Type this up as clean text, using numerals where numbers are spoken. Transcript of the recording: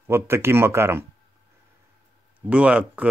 Вот таким макаром. Было к